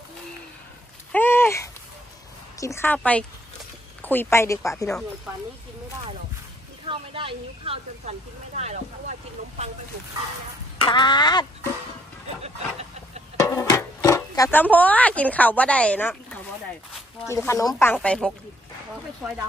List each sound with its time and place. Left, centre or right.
1.1 s a sound: centre
2.6 s a woman's voice: centre
6.9 s speech: centre
10.8 s speech: centre
13.4 s a woman's voice: centre